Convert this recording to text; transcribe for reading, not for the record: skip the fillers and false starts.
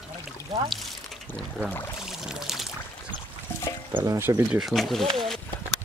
তাহলে সে ভিডিও সুন্দর।